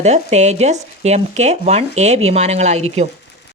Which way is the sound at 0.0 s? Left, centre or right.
Right.